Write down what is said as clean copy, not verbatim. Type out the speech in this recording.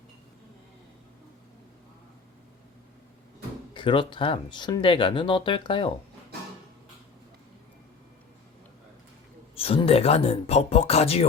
그렇담 순대간은 어떨까요? 순대간은 퍽퍽하지요.